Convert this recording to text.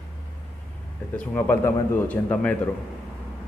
Este es un apartamento de 80 metros.